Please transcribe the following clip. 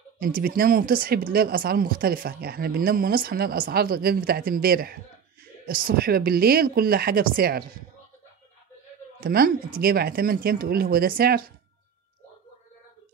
انت بتنامي وتصحي بتلاقي الأسعار مختلفة، يعني إحنا بننام ونصحى نلاقي الأسعار غير بتاعت امبارح. الصبح بالليل كل حاجة بسعر. تمام. انت جايبه على 8 أيام تقولي هو ده سعر.